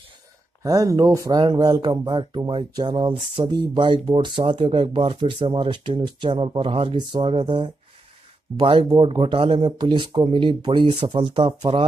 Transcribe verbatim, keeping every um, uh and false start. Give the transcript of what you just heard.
Hello friend, welcome back to my channel. सभी bike boat साथियों का एक बार फिर से हमारे न्यूज़ चैनल पर हार्दिक स्वागत है। बाइक बोट घोटाले में पुलिस को मिली बड़ी सफलता, फरार।